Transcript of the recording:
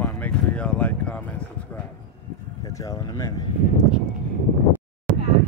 Make sure y'all like, comment, subscribe. Catch y'all in a minute.